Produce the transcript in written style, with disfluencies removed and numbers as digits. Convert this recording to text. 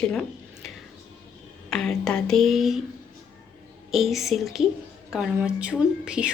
আর তাতেই এই সিল্কি, কারণ আমার চুল ভীষণ।